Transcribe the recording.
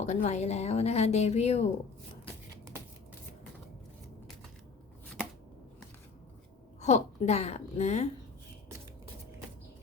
กันไหวแล้วนะคะ Devil หกดาบนะ